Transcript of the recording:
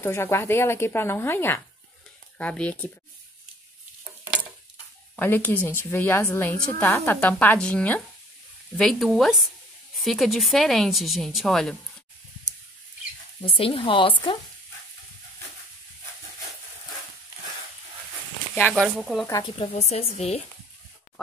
Então, já guardei ela aqui pra não arranhar. Vou abrir aqui. Olha aqui, gente, veio as lentes, tá? Tá tampadinha. Veio duas. Fica diferente, gente, olha. Você enrosca. E agora eu vou colocar aqui pra vocês verem.